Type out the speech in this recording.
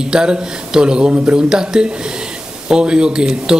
Todo lo que vos me preguntaste. Obvio que todo.